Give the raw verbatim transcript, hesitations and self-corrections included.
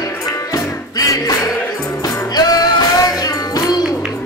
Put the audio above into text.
Be yeah, you.